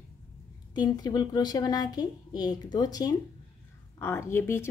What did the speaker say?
3 triple crochet बना के 1 2 chain और ये बीच।